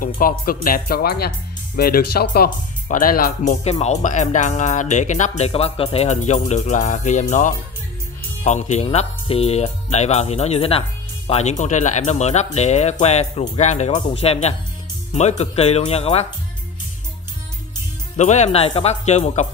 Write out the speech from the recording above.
Tồn kho cực đẹp cho các bác nha. Về được 6 con. Và đây là một cái mẫu mà em đang để cái nắp để các bác có thể hình dung được là khi em nó hoàn thiện nắp thì đậy vào thì nó như thế nào. Và những con trên là em đã mở nắp để que ruột gan để các bác cùng xem nha. Mới cực kỳ luôn nha các bác. Đối với em này các bác chơi một cặp.